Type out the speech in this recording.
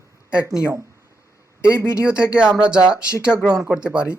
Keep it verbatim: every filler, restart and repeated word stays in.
এক নিয়ম। এই ভিডিও থেকে আমরা যা শিক্ষা গ্রহণ করতে পারি।